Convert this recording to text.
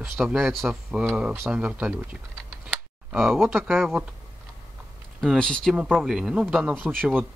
Вставляется в сам вертолетик. Вот такая вот система управления. Ну, в данном случае вот.